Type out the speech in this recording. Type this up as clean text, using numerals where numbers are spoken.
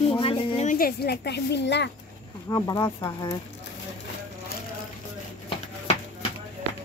देखने में जैसे लगता है बिल्ला। हाँ, बड़ा सा है।